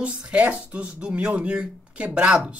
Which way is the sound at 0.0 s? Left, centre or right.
Centre.